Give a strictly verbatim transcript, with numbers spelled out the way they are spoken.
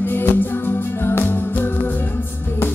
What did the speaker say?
They don't know the room's.